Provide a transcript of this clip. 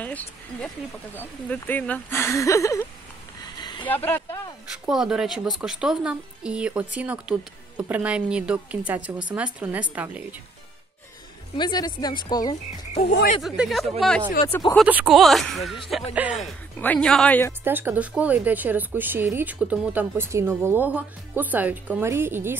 Я ж їй показала. Дитина. Я братан. Школа, до речі, безкоштовна, і оцінок тут, принаймні до кінця цього семестру, не ставляють. Ми зараз йдемо в школу. Ого, я тут таке побачила. Це, походу, школа. Воняє. Стежка до школи йде через кущі і річку, тому там постійно волого, кусають комарі і дійсно.